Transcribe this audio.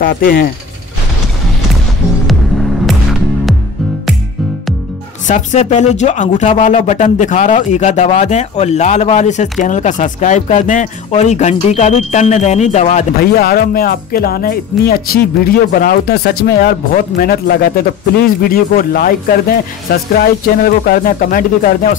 बताते हैं। सबसे पहले जो अंगूठा वाला बटन दिखा रहा हूँ, इका दबा दें और लाल वाले से चैनल का सब्सक्राइब कर दें और ये घंटी का भी टन देनी दबा दें। भैया हरो मैं आपके लाने इतनी अच्छी वीडियो बनाता हूँ, सच में यार बहुत मेहनत लगाते हैं, तो प्लीज़ वीडियो को लाइक कर दें, सब्सक्राइब चैनल को कर दें, कमेंट भी कर दें और।